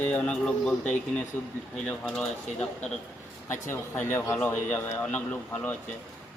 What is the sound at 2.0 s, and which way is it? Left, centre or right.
Speech, centre.